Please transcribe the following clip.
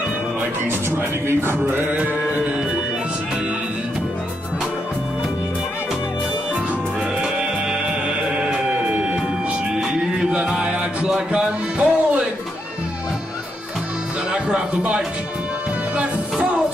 Like he's driving me crazy. Crazy. Then I act like I'm bowling. Then I grab the mic and I fall.